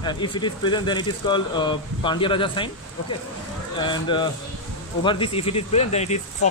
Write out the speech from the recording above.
And if it is present, then it is called Pandiyaraja sign. Okay, and over this, if it is present, then it is